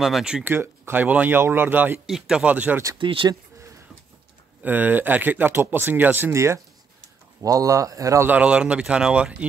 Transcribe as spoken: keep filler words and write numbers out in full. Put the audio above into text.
Hemen, çünkü kaybolan yavrular daha ilk defa dışarı çıktığı için e, erkekler toplasın gelsin diye. Vallahi herhalde aralarında bir tane var.